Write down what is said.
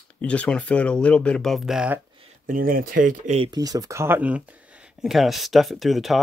You just want to fill it a little bit above that. Then you're going to take a piece of cotton and kind of stuff it through the top.